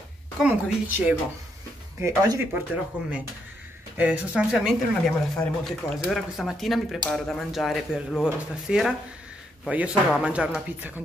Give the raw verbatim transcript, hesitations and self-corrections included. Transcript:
Comunque vi dicevo che oggi vi porterò con me. Eh, sostanzialmente non abbiamo da fare molte cose. Ora questa mattina mi preparo da mangiare per loro stasera, poi io sarò a mangiare una pizza con